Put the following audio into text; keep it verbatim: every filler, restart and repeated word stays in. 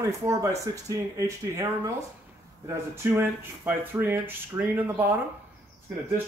twenty-four by sixteen H D Hammermills. It has a two inch by three inch screen in the bottom. It's gonna discharge.